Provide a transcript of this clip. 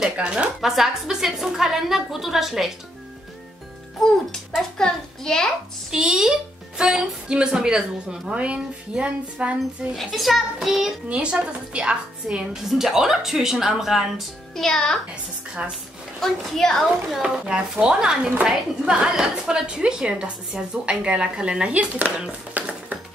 Lecker, ne? Was sagst du bis jetzt zum Kalender? Gut oder schlecht? Gut. Was kommt jetzt? Die 5. Die müssen wir wieder suchen. 9, 24. Ich hab die. Nee, Schatz, das ist die 18. Die sind ja auch noch Türchen am Rand. Ja. Das ist krass. Und hier auch noch. Ja, vorne an den Seiten, überall alles voller Türchen. Das ist ja so ein geiler Kalender. Hier ist die 5.